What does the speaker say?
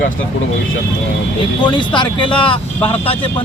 असणार पुढे भविष्यात मोदी? 19 तारखेला भारताचे.